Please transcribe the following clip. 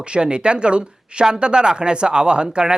पक्ष नेत्यांकडून शांतता राखण्याचं आवाहन करण्यात.